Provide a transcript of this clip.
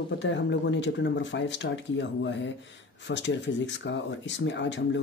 पता है हम लोगों ने chapter number 5 start किया हुआ है first year physics का, और इसमें आज हम लोग।